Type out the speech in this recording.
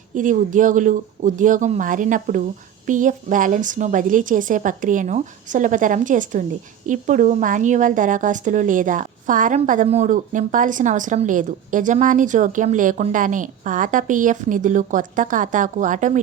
ఇది ఉద్యోగులు ఉద్యోగం మారినప్పుడు పీఎఫ్ బ్యాలెన్స్ను బదిలీ చేసే ప్రక్రియను సులభతరం చేస్తుంది. ఇప్పుడు మాన్యువల్ దరఖాస్తులు లేదా ఫారం 13 నింపాల్సిన అవసరం లేదు. యజమాని జోక్యం లేకుండానే పాత పీఎఫ్ నిధులు కొత్త ఖాతాకు ఆటోమేటిక్గా.